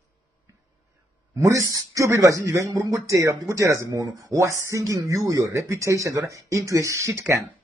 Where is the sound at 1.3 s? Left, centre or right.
Right.